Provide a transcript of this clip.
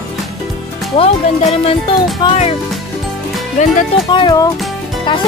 Wow, ganda naman to, car. Ganda to, car, oh. Kaso